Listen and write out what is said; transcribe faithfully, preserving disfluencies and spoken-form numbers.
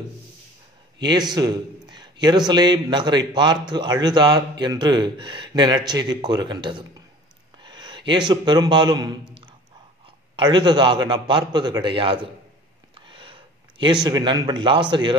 இயேசு எருசலேம் நகரை பார்த்து அழுதார் என்று இந்த நற்செய்தி கூறுகின்றது. இயேசு பெரும்பாலும் அழுததாக நாம் பார்ப்பது கிடையாது. இயேசுவின் நண்பன் லாசர்.